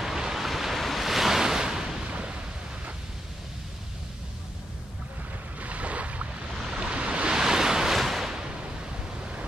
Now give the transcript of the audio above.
(no speech)